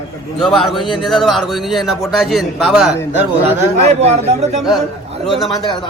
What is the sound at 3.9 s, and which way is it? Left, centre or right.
Speech, centre.